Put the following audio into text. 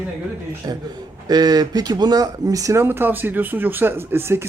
Göre değişebilir bu. Peki buna misina mı tavsiye ediyorsunuz yoksa 8